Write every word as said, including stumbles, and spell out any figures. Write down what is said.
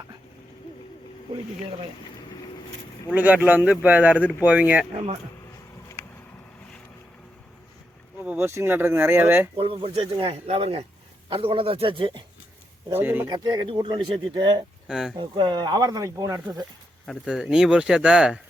கூலிக்கு செய்கிற பையன். புல்லுக்காட்டில் வந்து இப்போ இதை அறுத்துட்டு போவீங்க. ஆமாம். இப்போ பொரிச்சிங்களா இருக்கு நிறையாவே. கொழுப்பு பொரிச்சு வச்சுங்க, இல்லை பாருங்க, அடுத்து கொண்டாந்து வச்சாச்சு. இதை வந்து நம்ம கட்டையை கட்டி வீட்டில் வண்டி சேர்த்திட்டு ஆ. ஆவாரத்தலைக்கு போகணும் அடுத்தது. அடுத்தது நீ பொரிச்சாத்தா?